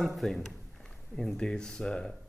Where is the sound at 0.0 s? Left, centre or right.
Centre.